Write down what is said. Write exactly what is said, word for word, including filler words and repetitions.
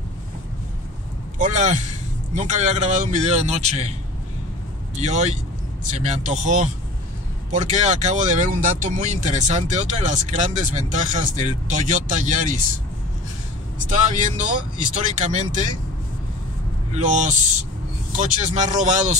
Hola, nunca había grabado un video de noche y hoy se me antojó porque acabo de ver un dato muy interesante, otra de las grandes ventajas del Toyota Yaris. Estaba viendo históricamente los coches más robados.